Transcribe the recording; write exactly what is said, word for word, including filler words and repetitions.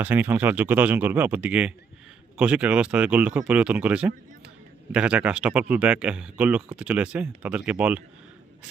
Semifinal খেলার যোগ্যতা অর্জন করবে। অপরদিকে কৌশিক একাদশ তাদের গোলরক্ষক পরিবর্তন করেছে। দেখা যাক, stopper full back গোলরক্ষক করতে চলে এসেছে, তাদেরকে বল।